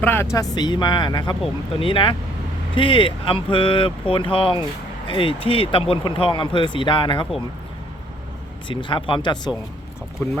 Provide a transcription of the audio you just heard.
ราชสีมานะครับผมตัวนี้นะ ที่อำเภอโพนทอง ที่ตำบลโพนทองอำเภอศรีดานะครับผม สินค้าพร้อมจัดส่งขอบคุณ